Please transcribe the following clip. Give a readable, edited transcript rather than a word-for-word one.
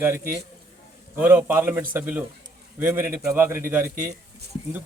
గారికి, గౌరవ పార్లమెంట్ సభ్యులు వేమిరెడ్డి ప్రభాకర్ రెడ్డి గారికి.